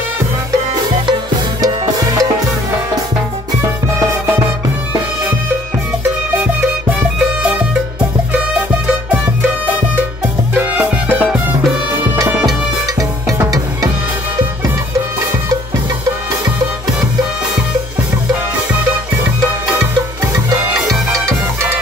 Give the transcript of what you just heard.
(no speech)